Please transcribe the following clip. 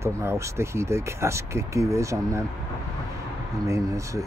Don't know how sticky the gasket goo is on them. I mean, it's